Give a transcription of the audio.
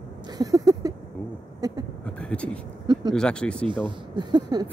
Ooh, a birdie. It was actually a seagull.